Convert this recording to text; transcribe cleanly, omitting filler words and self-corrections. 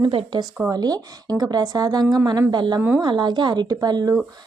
పెట్టేసుకోవాలి. ఇంకా ప్రసాదంగా మనం బెల్లము అలాగే అరటిపళ్ళు.